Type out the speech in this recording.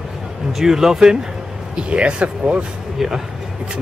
And you love him? Yes, of course. Yeah. It's